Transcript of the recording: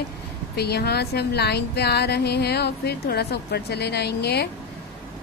फिर यहाँ से हम लाइन पे आ रहे हैं और फिर थोड़ा सा ऊपर चले जाएंगे।